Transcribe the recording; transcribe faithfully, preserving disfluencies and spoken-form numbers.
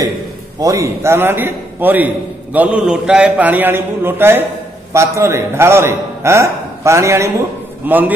ପରି, ତା ନାଁଟି ପରି। ଗଲୁ ଲୋଟାଏ ପାଣି ଆଣିବୁ, ଲୋଟାଏ ପାତ୍ରରେ, ଢାଳରେ, ହାଁ, ପାଣି ଆଣିବୁ ମନ୍ଦିର।